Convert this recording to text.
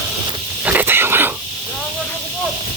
Nakita yung ano?